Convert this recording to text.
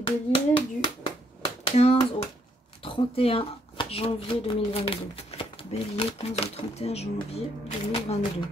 Bélier du 15 au 31 janvier 2022. Bélier, 15 au 31 janvier 2022.